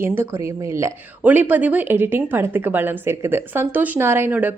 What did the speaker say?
எந்த குறையுமே இல்லை. ஒளிப்பதிவு, எடிட்டிங் படத்துக்கு பலம் சேர்க்குது. சந்தோஷ் நாராயணோட